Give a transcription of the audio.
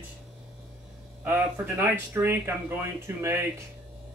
For tonight's drink, I'm going to make